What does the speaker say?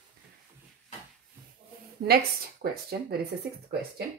Next question, there is a sixth question.